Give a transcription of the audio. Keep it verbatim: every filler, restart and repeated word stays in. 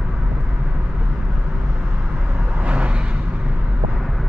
(no speech)